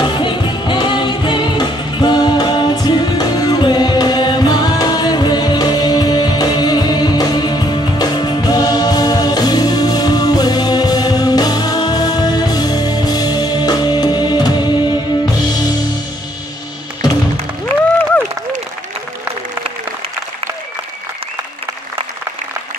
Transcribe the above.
Anything but to wear my ring. But to wear my ring.